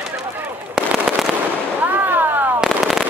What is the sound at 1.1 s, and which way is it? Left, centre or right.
Fireworks, centre.